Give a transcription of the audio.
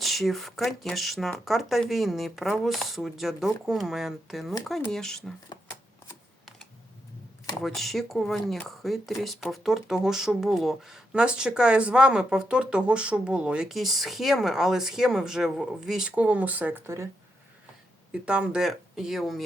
Мечів, конечно. Карта війни, правосуддя, документи. Ну, конечно. В очікуванні, хитрість, повтор того, що було. Нас чекає з вами повтор того, що було. Якісь схеми, але схеми вже в військовому секторі. І там, де є умі.